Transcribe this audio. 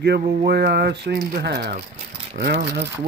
Giveaway I seem to have. Well, that's the